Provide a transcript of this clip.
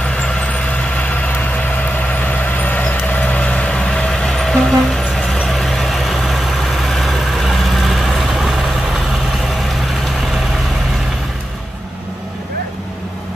(no speech)